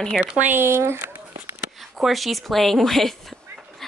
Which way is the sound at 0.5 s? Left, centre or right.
Right.